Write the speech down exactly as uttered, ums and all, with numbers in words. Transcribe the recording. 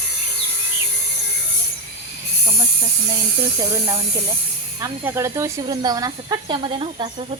मस्त असं नवीन तुळशी वृंदावन केलंय. आमच्याकडे तुळशी वृंदावन असं कट्ट्यामध्ये नव्हतं, असं होतं.